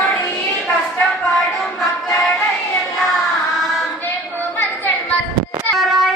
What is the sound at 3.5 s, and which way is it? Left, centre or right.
Child singing, centre.